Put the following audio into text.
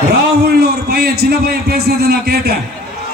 ராகுல்னு ஒரு பையன், சின்ன பையன் பேசுனதை நான் கேட்டேன்.